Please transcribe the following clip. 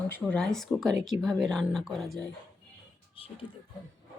মাংস রাইস কুকারে কিভাবে রান্না করা যায় সেটি দেখুন।